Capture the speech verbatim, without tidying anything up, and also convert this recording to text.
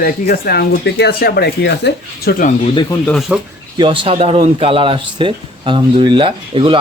একই গাছে আঙ্গুর পেকে আছে, আবার একই গাছে ছোট আঙ্গুর। দেখুন দর্শক, কি অসাধারণ কালার আসছে, আলহামদুলিল্লাহ। এগুলো।